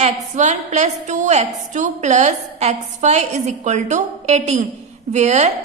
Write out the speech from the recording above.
x1 plus 2x2 plus x5 is equal to 18, where